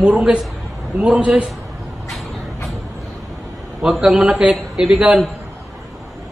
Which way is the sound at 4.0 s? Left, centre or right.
Centre.